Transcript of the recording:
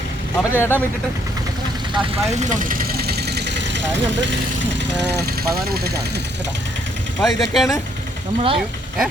അപ്പൊ ചേട്ടാ വിട്ടിട്ട് കാശ് 15 കിലോ ഉണ്ട്, കാര്യമുണ്ട്. 14 കൂട്ടേക്കാണ് കേട്ടോ. അപ്പൊ ഇതൊക്കെയാണ് നമ്മളെ.